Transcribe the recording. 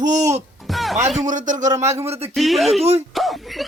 ভূত মাঘি মুরতের ঘরে মাঘি মুরতে কি করলি তুই?